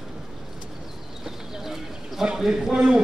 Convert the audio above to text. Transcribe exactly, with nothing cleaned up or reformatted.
Les trois lots.